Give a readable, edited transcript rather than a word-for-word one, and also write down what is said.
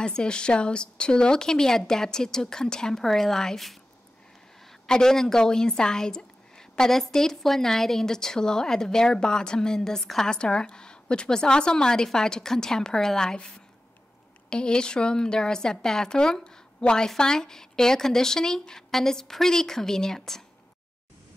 As it shows, Tulou can be adapted to contemporary life. I didn't go inside, but I stayed for a night in the Tulou at the very bottom in this cluster, which was also modified to contemporary life. In each room there is a bathroom, Wi-Fi, air conditioning, and it's pretty convenient.